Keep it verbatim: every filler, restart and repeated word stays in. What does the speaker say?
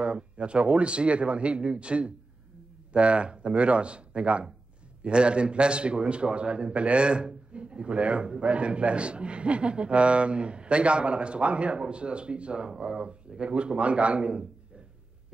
Jeg tør roligt sige, at det var en helt ny tid, der, der mødte os dengang. Vi havde al den plads, vi kunne ønske os, og al den ballade, vi kunne lave på al den plads. Øhm, dengang var der restaurant her, hvor vi sidder og spiser, og jeg kan ikke huske, hvor mange gange min,